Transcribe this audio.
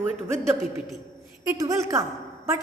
It with the PPT. It will come, but